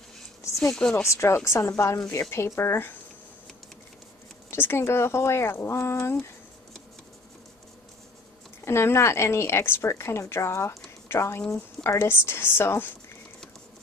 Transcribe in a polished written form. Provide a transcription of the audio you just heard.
Just make little strokes on the bottom of your paper. Just going to go the whole way along. And I'm not any expert kind of drawing artist, so.